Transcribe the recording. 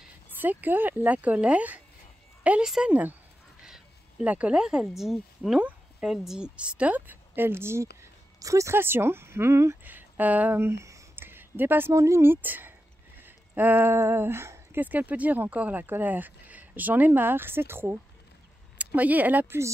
C'est que la colère, elle est saine. La colère, elle dit non, elle dit stop, elle dit frustration, dépassement de limite. Qu'est-ce qu'elle peut dire encore, la colère? J'en ai marre, c'est trop. Vous voyez, elle a plusieurs.